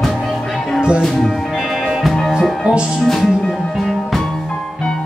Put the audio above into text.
Thank you. For Austin.